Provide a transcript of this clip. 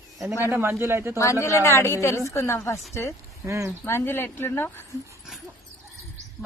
ఎందుకంటే మంజులు అయితే మంజులని అడిగి తెలుసుకుందాం ఫస్ట్. మంజులు ఎట్లున్నావు?